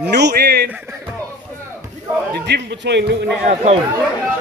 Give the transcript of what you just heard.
Newton. The difference between Newton and Alcova.